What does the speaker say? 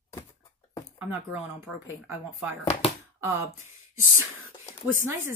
I'm not grilling on propane. I want fire. So what's nice is